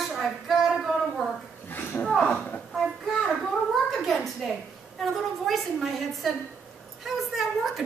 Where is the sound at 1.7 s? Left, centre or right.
Left.